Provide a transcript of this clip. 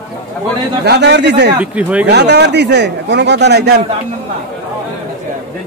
যা দেওয়ার দিছে, বিক্রি হয়ে গেল। যা দেওয়ার দিছে, কোনো কথা নাই, দেন।